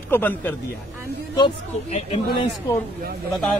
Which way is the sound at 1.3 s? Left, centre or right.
Centre.